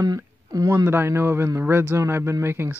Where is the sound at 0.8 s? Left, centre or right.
Right.